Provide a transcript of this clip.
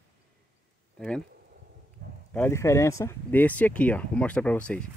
Tá vendo? Para a diferença desse aqui, ó. Vou mostrar pra vocês.